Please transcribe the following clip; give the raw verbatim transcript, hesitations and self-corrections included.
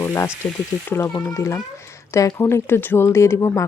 লাস্টের দিকে একটু লবণও দিলাম। তো এখন একটু ঝোল দিয়ে দিব।